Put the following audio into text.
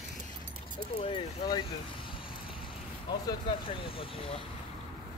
That's a ways. I like this. Also, it's not turning as much anymore.